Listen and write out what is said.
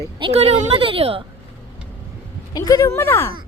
എനിക്കൊരു ഉമ്മ തരുമോ? എനിക്കൊരു ഉമ്മതാ.